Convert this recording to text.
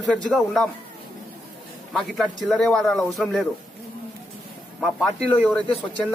గా ఉండాం. మాకు ఇట్లాంటి చిల్లరే వారాల అవసరం లేదు. మా పార్టీలో ఎవరైతే స్వచ్ఛంద